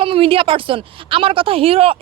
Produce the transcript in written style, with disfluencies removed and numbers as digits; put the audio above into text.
Media person, আমার কথা hero.